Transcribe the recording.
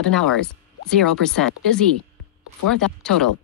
hours. 0% busy. 4 total.